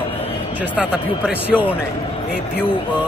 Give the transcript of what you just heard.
C'è stata più pressione e più